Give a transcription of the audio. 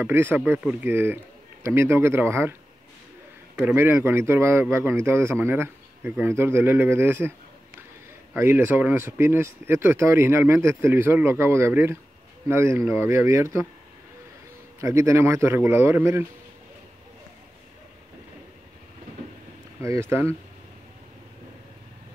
Prisa pues, porque también tengo que trabajar. Pero miren, el conector va conectado de esa manera. El conector del LVDS. Ahí le sobran esos pines. Esto está originalmente, este televisor lo acabo de abrir. Nadie lo había abierto. Aquí tenemos estos reguladores, miren. Ahí están.